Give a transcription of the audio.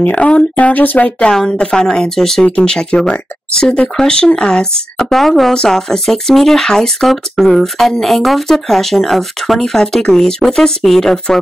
Your own, and I'll just write down the final answer so you can check your work. So the question asks, a ball rolls off a 6-meter high sloped roof at an angle of depression of 25 degrees with a speed of